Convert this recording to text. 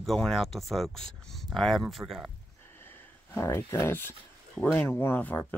Going out to folks. I haven't forgot. All right, guys, we're in one of our